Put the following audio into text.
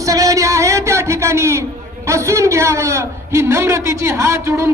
सगळ्यांनी आहे त्या ठिकाणी बसून घ्यावं ही नम्रतेची हात जोडून.